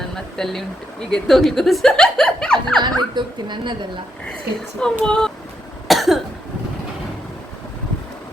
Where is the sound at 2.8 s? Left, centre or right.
Right.